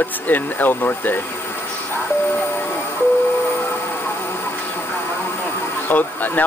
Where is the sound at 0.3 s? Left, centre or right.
Left.